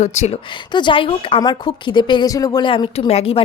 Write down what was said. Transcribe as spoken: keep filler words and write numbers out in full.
হচ্ছিল। তো যাই হোক, আমার খুব খিদে পেয়ে গেছিলো বলে আমি একটু ম্যাগি।